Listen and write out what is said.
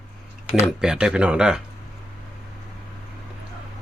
เน้น8ได้พี่น้องได้อ